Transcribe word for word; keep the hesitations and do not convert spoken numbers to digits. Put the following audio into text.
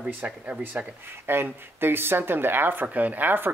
Every second, every second. And they sent them to Africa, and Africa.